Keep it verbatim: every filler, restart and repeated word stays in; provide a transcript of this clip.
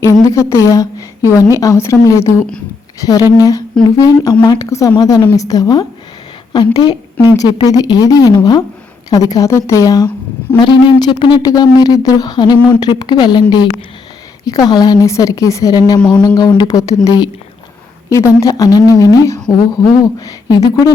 ఎందుకత్తయ్య, ఇవన్నీ అవసరం లేదు. శరణ్య, నువ్వేం ఆ మాటకు సమాధానం ఇస్తావా? అంటే నేను చెప్పేది ఏది వినవా? అది కాదత్తయ్య. మరి నేను చెప్పినట్టుగా మీరిద్దరు హనీమూన్ ట్రిప్కి వెళ్ళండి. ఇక అలా అనేసరికి శరణ్య మౌనంగా ఉండిపోతుంది. ఇదంతా అనన్య విని, ఓహో, ఇది కూడా.